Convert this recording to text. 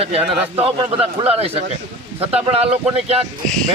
શકે અને રસ્તાઓ પણ બધા ખુલ્લા રહી શકે. છતાં પણ આ લોકોને ક્યાંક.